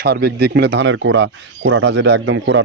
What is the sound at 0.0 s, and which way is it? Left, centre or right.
Speech, right.